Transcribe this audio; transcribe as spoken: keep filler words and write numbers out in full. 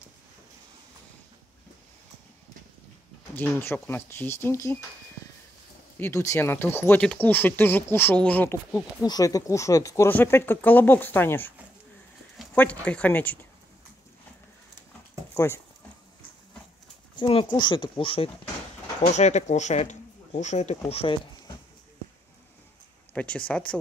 Денечок у нас чистенький. И тут сено. Ты хватит кушать, ты же кушал уже, тут кушает и кушает. Скоро же опять как колобок станешь. Хватит хомячить. Кось. Сено кушает и кушает. Кушает и кушает. Кушает и кушает. Почесаться.